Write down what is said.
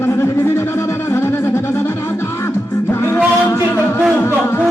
We want you to go.